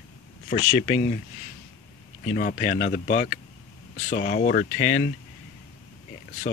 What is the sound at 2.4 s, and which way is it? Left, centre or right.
Speech, left.